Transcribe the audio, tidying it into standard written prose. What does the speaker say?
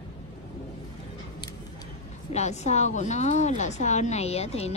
Lò xo của nó, lò xo này thì.